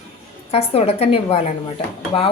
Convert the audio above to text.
కాస్త ఉడకనివ్వాలన్నమాట. బాగా.